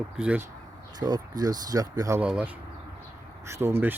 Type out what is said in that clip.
Çok güzel, çok güzel sıcak bir hava var. 3'te 15.